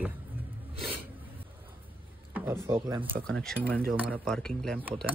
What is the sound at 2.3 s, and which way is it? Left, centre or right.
Speech, centre.